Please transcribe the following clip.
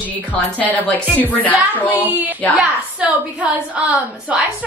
content of like supernatural. Exactly. Yeah. So because, so I